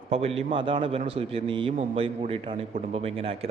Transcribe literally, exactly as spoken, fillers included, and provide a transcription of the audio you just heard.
അപ്പോൾ വല്യമ്മ അതാണ് ഇവനോട് സൂചിപ്പിച്ചത്, നീയും ഉമ്മയും കൂടിയിട്ടാണ് ഈ കുടുംബം ഇങ്ങനെ ആക്കിയത്.